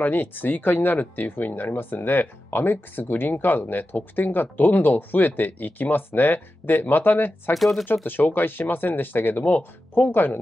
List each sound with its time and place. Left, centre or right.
0.0 s speech: left
7.5 s speech: centre
7.8 s speech: left